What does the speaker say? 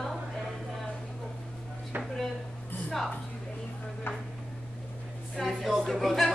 And we hope to put a stop to any further And if y'all go by the